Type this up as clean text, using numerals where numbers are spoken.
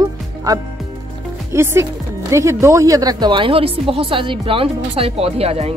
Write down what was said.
अब इससे देखिए दो ही अदरक दवाएं हैं और इससे बहुत सारे ब्रांच, बहुत सारे पौधे आ जाएंगे।